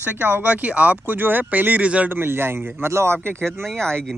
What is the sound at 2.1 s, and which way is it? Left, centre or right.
Speech, right.